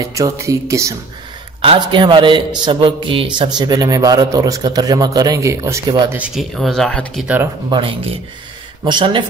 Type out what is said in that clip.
चौथी किस्म। आज के हमारे सबक की सबसे पहले हम इबारत और उसका तर्जमा करेंगे, उसके बाद इसकी वजाहत की तरफ बढ़ेंगे। मुसन्निफ़।